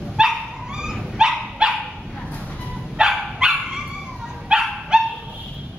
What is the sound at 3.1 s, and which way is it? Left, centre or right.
Dog, centre.